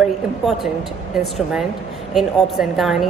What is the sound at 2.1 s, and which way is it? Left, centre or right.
Speech, centre.